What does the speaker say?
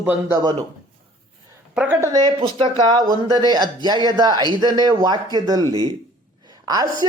ಬಂದವನು. ಪ್ರಕಟಣೆ ಪುಸ್ತಕ 1ನೇ ಅಧ್ಯಾಯದ 5ನೇ ವಾಕ್ಯದಲ್ಲಿ ಆಸ್ಯ.